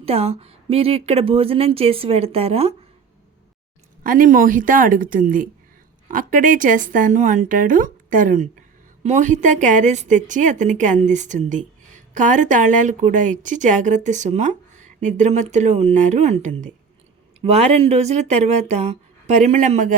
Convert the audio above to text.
మీరు ఇక్కడ భోజనం చేసి పెడతారా అని మోహిత అడుగుతుంది. అక్కడే చేస్తాను అంటాడు తరుణ్. మోహిత క్యారేజ్ తెచ్చి అతనికి అందిస్తుంది. కారు తాళాలు కూడా ఇచ్చి జాగ్రత్త సుమ, నిద్రమత్తులో ఉన్నారు అంటుంది. వారం రోజుల తర్వాత పరిమళమ్మ.